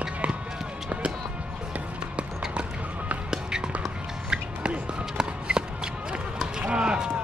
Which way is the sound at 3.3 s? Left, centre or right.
Right.